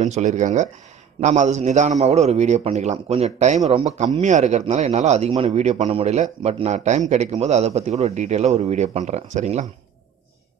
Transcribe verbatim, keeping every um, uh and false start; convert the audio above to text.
சொல்லியிருக்காங்க. நாம் அது நிதானமாக கூட ஒரு வீடியோ பண்ணிக்கலாம். கொஞ்சம் டைம் ரொம்ப கம்மியாக இருக்கிறதுனால என்னால் அதிகமான வீடியோ பண்ண முடியல. பட் நான் டைம் கிடைக்கும்போது அதை பற்றி கூட ஒரு டீட்டெயிலாக ஒரு வீடியோ பண்ணுறேன். சரிங்களா?